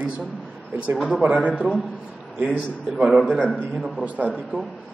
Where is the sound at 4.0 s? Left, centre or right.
Right.